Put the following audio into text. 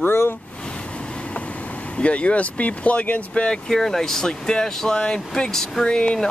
Room. You got USB plug-ins back here, nice sleek dash line, big screen,